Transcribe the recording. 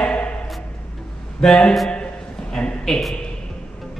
Then, and 8.